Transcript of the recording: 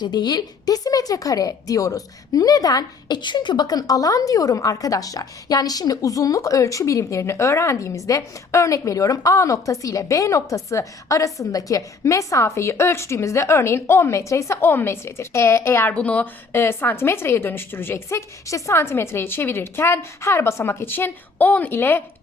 Değil, desimetre kare diyoruz. Neden? Çünkü bakın alan diyorum arkadaşlar. Yani şimdi uzunluk ölçü birimlerini öğrendiğimizde örnek veriyorum, A noktası ile B noktası arasındaki mesafeyi ölçtüğümüzde örneğin 10 metre ise 10 metredir. Eğer bunu santimetreye dönüştüreceksek işte santimetreye çevirirken her basamak için 10 ile